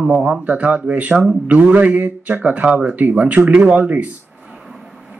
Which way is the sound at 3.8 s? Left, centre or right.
Right.